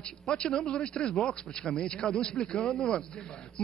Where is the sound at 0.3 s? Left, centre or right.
Left.